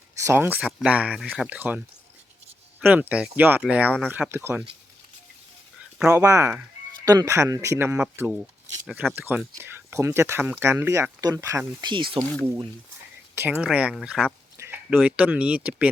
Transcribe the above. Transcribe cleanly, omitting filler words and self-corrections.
2 สัปดาห์นะครับทุกคน เริ่มแตกยอดแล้วนะครับทุกคน เพราะว่าต้นพันธุ์ที่นำมาปลูกนะครับทุกคน ผมจะทำการเลือกต้นพันธุ์ที่สมบูรณ์แข็งแรงนะครับ โดยต้นนี้จะเป็น